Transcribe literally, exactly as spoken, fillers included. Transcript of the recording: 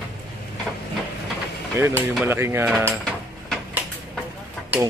Ayun, oh, yung malaking uh,